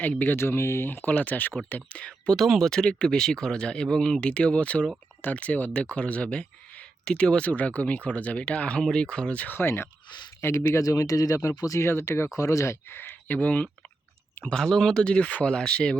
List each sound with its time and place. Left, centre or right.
0.0 s speech: left
0.3 s speech: left; by 2.3 s centre
2.3 s speech: centre; by 9.6 s left
9.6 s speech: left
10.4 s speech: left
11.8 s speech: left
12.4 s speech: left
12.9 s speech: left
14.5 s speech: centre